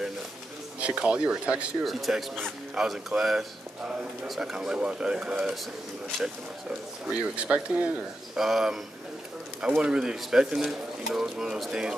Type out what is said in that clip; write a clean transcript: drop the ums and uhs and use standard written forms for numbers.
She called you or text you? Or? She texted me. I was in class, so I kind of like walked out of class and checked it myself. Were you expecting it? Or? I wasn't really expecting it. It was one of those things.